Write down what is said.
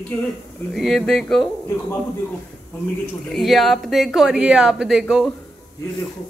ये देखो, देखो बाबू देखो, मम्मी की चोट। ये आप देखो और ये आप देखो, ये देखो।